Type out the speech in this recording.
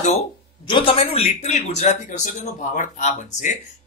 દો. જો તમે એનું લિટરલ ગુજરાતી કરશો તો એનો ભાવાર્થ આ બનશે.